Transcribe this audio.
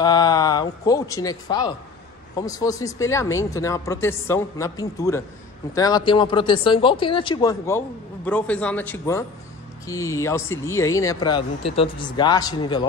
Um coat, né, que fala, como se fosse um espelhamento, né, uma proteção na pintura. Então ela tem uma proteção igual tem na Tiguan, igual o Bro fez lá na Tiguan, que auxilia aí, né, pra não ter tanto desgaste no envelope.